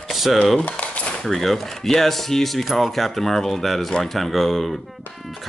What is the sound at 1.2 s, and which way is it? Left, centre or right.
Speech, centre.